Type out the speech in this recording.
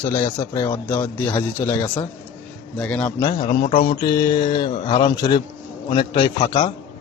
চলে গেছে, প্রায় অর্ধ অর্ধি হাজি চলে গেছে। দেখেন আপনি, এখন মোটামুটি হারাম শরীফ অনেকটাই ফাঁকা।